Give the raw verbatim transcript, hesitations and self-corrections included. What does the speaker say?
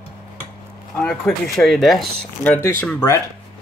I'm gonna quickly show you this. I'm gonna do some bread.